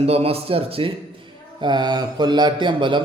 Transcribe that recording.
Thomas church, Kollatty അമ്പലം.